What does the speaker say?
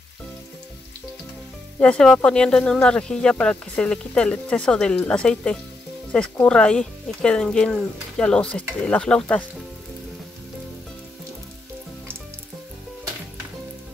Ya se va poniendo en una rejilla para que se le quite el exceso del aceite, se escurra ahí y queden bien ya las flautas.